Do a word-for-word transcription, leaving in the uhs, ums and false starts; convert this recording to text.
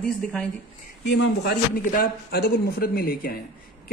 हदीस दिखाएं जी। ये इमाम बुखारी अपनी किताब अदबुल मुफरद में लेके आए हैं।